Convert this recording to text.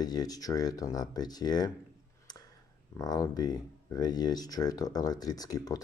Vedieť, čo je to napätie, mal by vedieť, čo je to elektrický potenciál.